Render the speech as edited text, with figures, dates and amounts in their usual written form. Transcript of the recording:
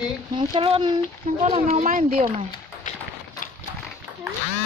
Celun nang kono nang omahe ndi omahe?